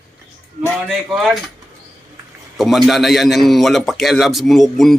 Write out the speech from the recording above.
Mo ni kon. Tumanda na yan yung walang pakialam sa mundo.